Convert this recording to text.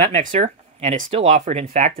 Mixer, and is still offered, in fact,